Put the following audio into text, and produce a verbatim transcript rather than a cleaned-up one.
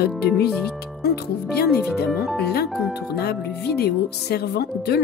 Notes de musique, on trouve bien évidemment l'incontournable vidéo servant de